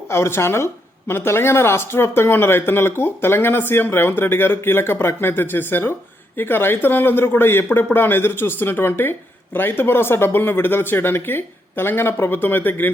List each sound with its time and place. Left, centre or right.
0.1 s speech: left